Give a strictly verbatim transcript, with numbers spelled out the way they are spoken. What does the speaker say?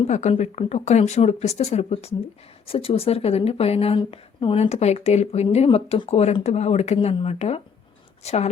పక్కన పెట్టుకుంటే ఒక్క నిమిషం ఉడికిస్తే సరిపోతుంది. సో చూసారు కదండి, పైన నూనె అంతా పైకి తేలిపోయింది, మొత్తం కూర అంతా బాగా ఉడికింది అనమాట. చాలా.